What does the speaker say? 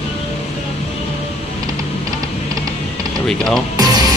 There we go.